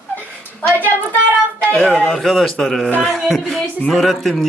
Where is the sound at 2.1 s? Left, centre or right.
Centre.